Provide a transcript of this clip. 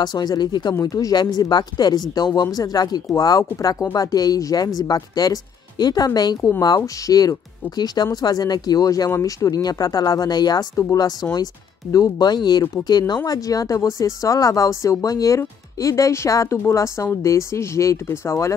Ali fica muitos germes e bactérias. Então vamos entrar aqui com álcool para combater aí germes e bactérias e também com o mau cheiro. O que estamos fazendo aqui hoje é uma misturinha para estar lavando aí as tubulações do banheiro, porque não adianta você só lavar o seu banheiro e deixar a tubulação desse jeito, pessoal. Olha.